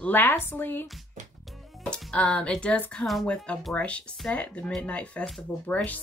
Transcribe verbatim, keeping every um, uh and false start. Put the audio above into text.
Lastly, um, it does come with a brush set, the Midnight Festival brush.